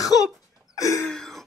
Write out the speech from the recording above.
God.